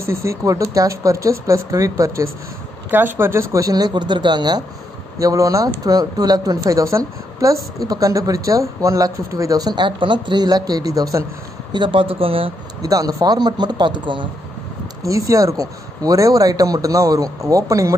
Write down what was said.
Is equal to cash purchase plus credit purchase. Cash purchase கொஷின்லேயே கொடுத்துருக்காங்க. எவ்வளோனா 2,25,000 plus இப்போ கண்டுபிடிச்ச 1,55,000 ஆட் பண்ணால் 3,80,000. இதை பார்த்துக்கோங்க. இதான் அந்த ஃபார்மேட் மட்டும் பார்த்துக்கோங்க, ஈஸியாக இருக்கும். ஒரே ஒரு ஐட்டம் மட்டும்தான் வரும். ஓப்பனிங்.